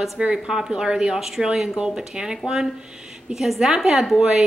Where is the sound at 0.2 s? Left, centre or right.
Centre.